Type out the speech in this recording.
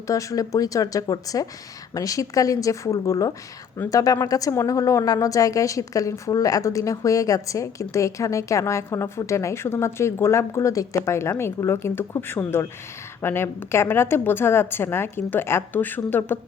আসলে পরিচর্যা করছে, মানে শীতকালীন যে ফুলগুলো। তবে আমার কাছে মনে হলো অন্যান্য জায়গায় শীতকালীন ফুল এতদিনে হয়ে গেছে, কিন্তু এখানে কেন এখনও ফুটে নাই। শুধুমাত্র এই গোলাপগুলো দেখতে পাইলাম, এগুলো কিন্তু খুব সুন্দর, মানে ক্যামেরাতে বোঝা যাচ্ছে না, কিন্তু এত সুন্দর।